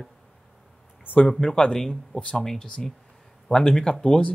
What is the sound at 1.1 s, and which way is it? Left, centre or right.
Speech, left.